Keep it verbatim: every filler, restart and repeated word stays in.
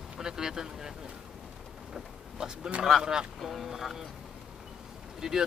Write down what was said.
Mana kelihatan, kelihatan. Pas bener Merak. Merak. Merak. Jadi dia.